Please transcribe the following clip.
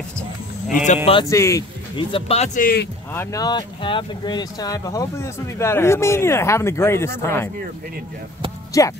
He's a bussy. He's a bussy. I'm not having the greatest time, but hopefully this will be better. What do you mean you're not having the greatest time? Asking your opinion, Jeff. Jeff,